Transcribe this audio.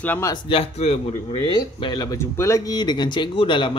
Selamat sejahtera murid-murid. Baiklah, berjumpa lagi dengan cikgu dalam